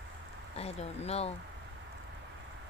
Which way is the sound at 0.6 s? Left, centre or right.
Left.